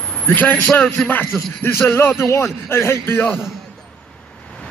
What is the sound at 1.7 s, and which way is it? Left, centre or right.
Speech, left.